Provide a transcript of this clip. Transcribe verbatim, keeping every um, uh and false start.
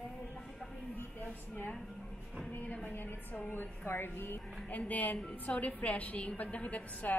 Nakita ko yung details niya. Ano yun naman yan, it's a wood carving. And then, it's so refreshing. Pag nakita ko sa